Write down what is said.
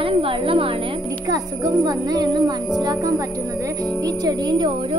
വെള്ളമാണ്. ചെടിക്ക് അസുഖം വന്ന് എന്ന് മനസ്സിലാക്കാൻ പറ്റുന്നത് ഈ ചെടീന്റെ ഓരോ